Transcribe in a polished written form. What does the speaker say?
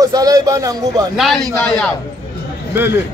Ozalaki bana nguba. Nalinga yawe. Mbele.